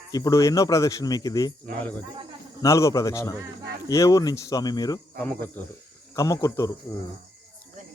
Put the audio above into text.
ఇప్పుడు ఎన్నో ప్రదక్షిణ మీకు ఇది? నాలుగోది. నాలుగో ప్రదక్షిణ. ఏ ఊరు నుంచి స్వామి మీరు? కమ్మకొత్తూరు. కమ్మకొత్తూరు.